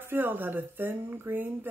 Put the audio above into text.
Field had a thin green